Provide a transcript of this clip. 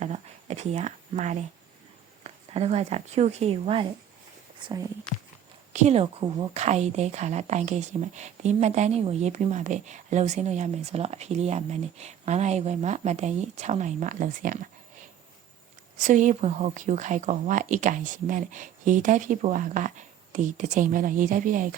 တော့အဖြေကမှားတယ်။နောက်တစ်ခါကျ QK ဝတဲ့ sorry ကီလိုခုကိုခိုင်တဲ့ခါလာတိုင်ခဲ့ရှိမယ်ဒီမှတ်တမ်းတွေကိုရေးပြီးမှပဲအလုပ်ဆင်းလို့ရမယ်ဆိုတော့အဖြေလေးရမှန်တယ်။9နာရီခွဲမှမှတ်တမ်းရေး6နာရီမှအလုပ်ဆင်းရမှာ။ဆွေးပွင့်ဟော Q ခိုင်ကောဝဣကန်ရှိမဲ့ရေတက်ဖြစ်ဖို့ကဒီတစ်ချိန်ပဲတော့ရေတက်ဖြစ်တဲ့။